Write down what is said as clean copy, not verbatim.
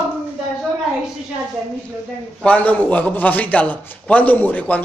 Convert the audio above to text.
Da sola isso ci ha Quando muore, come fa freddo là. Quando muore, quando